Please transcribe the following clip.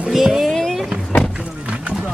예.